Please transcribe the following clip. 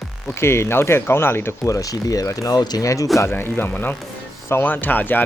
Okay နောက်ထပ်ကောင်းတာလေးတစ်ခုကတော့ရှိသေးတယ်ဗျကျွန်တော်တို့ဂျင်ယန်ကျူကာဇန် event ပေါ့နော်။ဆောင်းဝမ်းအထာကြ။